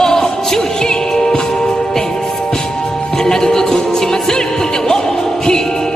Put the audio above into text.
주 힙합 댄스 발라드도 좋지만 슬픈데 워.